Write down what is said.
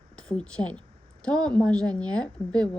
Twój cień. To marzenie było.